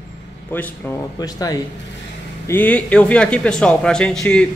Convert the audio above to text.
Pois pronto, pois tá aí. E eu vim aqui, pessoal, pra gente.